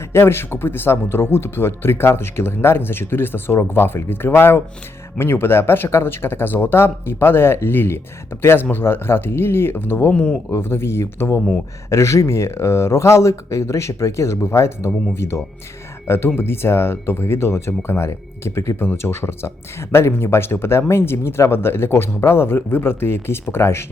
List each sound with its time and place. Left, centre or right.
0.1 s speech: left
10.6 s speech: left
18.8 s speech: left